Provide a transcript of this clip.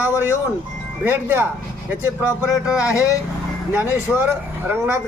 येऊन भेट द्या. याचे प्रॉपरेटर आहे ज्ञानेश्वर रंगनाथ.